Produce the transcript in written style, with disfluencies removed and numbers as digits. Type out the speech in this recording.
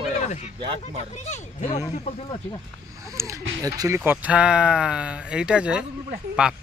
Actually କଥା ଏଇଟା ଯେ।